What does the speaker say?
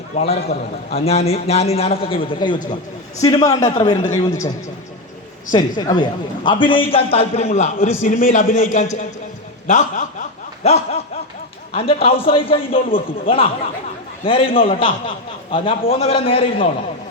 വളരെ കുറവാണ്. ഞാനൊക്കെ കൈവച്ചു. സിനിമ കണ്ട എത്ര പേരുണ്ട് കൈവന്നിച്ചേ? ശരി, അഭിനയിക്കാൻ താല്പര്യമുള്ള ഒരു സിനിമയിൽ അഭിനയിക്കാൻ എന്റെ ട്രൗസർ അയക്കാൻ ഇതിന്റെ വെക്കും വേണ, നേരെ ഇരുന്നോളൂ കേട്ടാ. ഞാൻ പോകുന്നവരെ നേരെ ഇരുന്നോളാം.